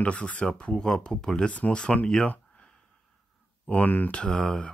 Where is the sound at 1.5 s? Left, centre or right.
Left.